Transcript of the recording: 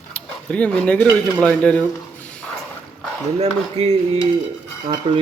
ശരിക്കും വിനെഗർ ഒഴിക്കുമ്പോൾ അതിന്റെ ഒരു പിന്നെ നമുക്ക് ഈ ആപ്പിൾ.